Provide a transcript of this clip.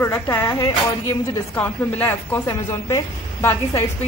Product आया है और ये मुझे डिस्काउंट में मिला है ऑफकोर्स अमेज़न पे। बाकी साइट्स पे।